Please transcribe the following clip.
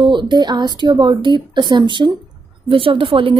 So they asked you about the assumption, which of the following